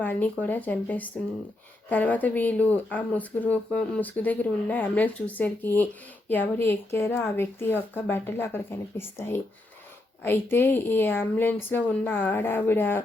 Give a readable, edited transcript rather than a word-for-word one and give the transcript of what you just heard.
వాళ్ళని కూడా చంపేస్తుంది. తర్వాత వీళ్ళు ఆ ముసుగు దగ్గర ఉన్న అంబులెన్స్ చూసేసరికి ఎవరు ఎక్కారో ఆ వ్యక్తి యొక్క బట్టలు అక్కడ కనిపిస్తాయి. అయితే ఈ అంబులెన్స్లో ఉన్న ఆడావిడ.